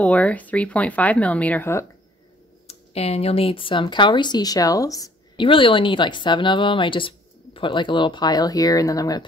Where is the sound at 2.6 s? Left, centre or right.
Left.